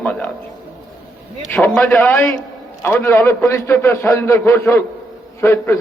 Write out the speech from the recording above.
সম্মান জানাচ্ছি। সম্মান জানাই আমাদের দলের প্রতিষ্ঠাতা স্বাধীনতার ঘোষক শহীদ।